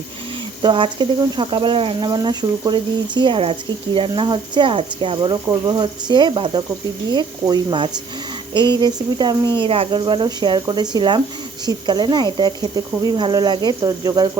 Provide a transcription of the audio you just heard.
তো আজকে দেখুন সকালবেলা রান্নাবান্না শুরু করে দিয়েছি। আর আজকে কী রান্না হচ্ছে, আজকে আবারও করব হচ্ছে বাঁধাকপি দিয়ে কই মাছ। এই রেসিপিটা আমি এর আগের বারও শেয়ার করেছিলাম। শীতকালে না এটা খেতে খুবই ভালো লাগে। তো জোগাড়।